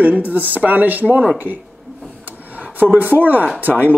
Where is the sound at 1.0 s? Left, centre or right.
Right.